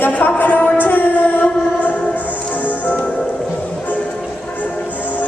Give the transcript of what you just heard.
A pocket or two.